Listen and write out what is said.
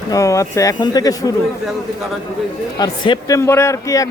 ও আচ্ছা, এখন থেকে শুরু। এখন থেকে কাটা শুরু হয়েছে। আর সেপ্টেম্বরে আর কি।